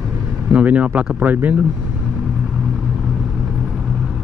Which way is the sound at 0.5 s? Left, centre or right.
Centre.